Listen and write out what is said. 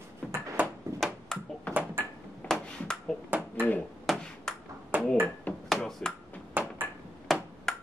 おおお、しやすい。